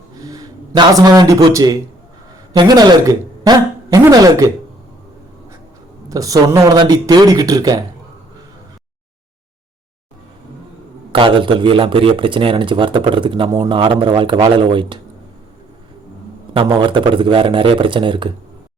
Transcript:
நாசமா தாண்டி போச்சு. எங்க நல்லா இருக்கு? எங்க நல்லா இருக்கு? சொன்னவன தாண்டி தேடிக்கிட்டு இருக்கேன். காதல் தோல்வியெல்லாம் பெரிய பிரச்சனையாக நினச்சி வருத்தப்படுறதுக்கு நம்ம ஒன்றும் ஆடம்பர வாழ்க்கை வாழலை ஒயிட். நம்ம வருத்தப்படுறதுக்கு வேற நிறைய பிரச்சனை இருக்கு.